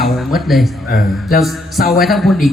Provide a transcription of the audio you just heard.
หมดเลย เออ แล้วเซาไว้ทั้งพุ่นอีก